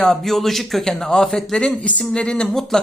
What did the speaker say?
biyolojik kökenli afetlerin isimlerini mutlaka